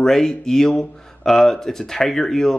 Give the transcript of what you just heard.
Moray eel. It's a tiger eel.